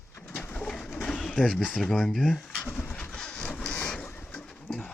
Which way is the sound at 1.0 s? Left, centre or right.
Centre.